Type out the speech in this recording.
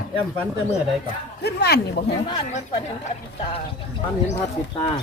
แอมฝันแต่เมื่อใดก่อน ขึ้นว่านนี่บ่เหรอ บ้านมันฝันเห็นพระปิตา ฝันเห็นพระปิดตา